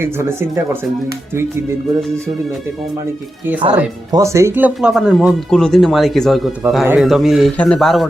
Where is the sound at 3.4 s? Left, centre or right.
Centre.